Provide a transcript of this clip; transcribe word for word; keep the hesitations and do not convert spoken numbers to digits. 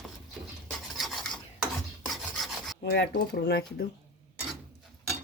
હવે આ ટોપરું નાખી દઉં.